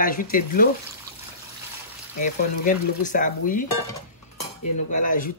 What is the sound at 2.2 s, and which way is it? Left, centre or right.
Speech, left.